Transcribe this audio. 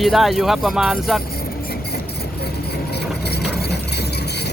ได้อยู่ครับประมาณสัก